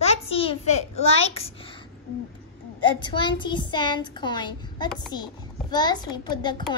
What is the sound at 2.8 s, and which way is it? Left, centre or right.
A child's voice, centre.